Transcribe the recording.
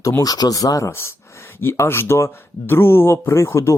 Тому що зараз і аж до другого приходу.